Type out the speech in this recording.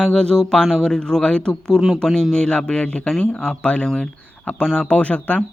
जो पानावरील रोग आहे तो पूर्णपणे मेलेला आपल्या या ठिकाणी पाहायला मिळेल. आपण पाहू शकता.